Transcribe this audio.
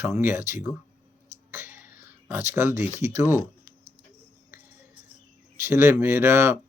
সঙ্গে আছি গো। আজকাল দেখি তো ছেলে মেয়েরা।